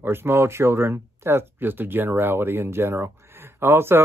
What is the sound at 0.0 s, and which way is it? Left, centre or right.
Speech, right.